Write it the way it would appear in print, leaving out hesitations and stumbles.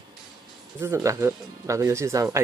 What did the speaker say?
这是哪个游戏商？